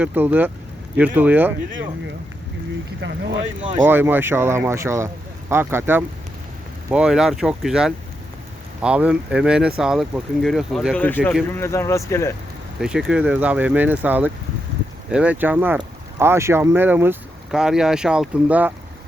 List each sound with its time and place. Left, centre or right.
0.0 s speech: centre
3.0 s speech: right
3.8 s speech: centre
12.8 s speech: centre